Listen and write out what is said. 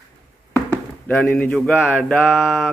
Dan ini juga ada